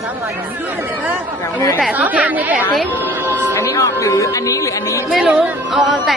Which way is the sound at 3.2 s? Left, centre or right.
Right.